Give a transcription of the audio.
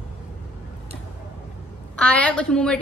आया कुछ मुंह में।